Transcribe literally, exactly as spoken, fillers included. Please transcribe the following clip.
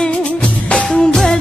तू।